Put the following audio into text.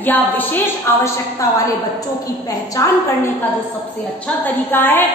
या विशेष आवश्यकता वाले बच्चों की पहचान करने का जो सबसे अच्छा तरीका है।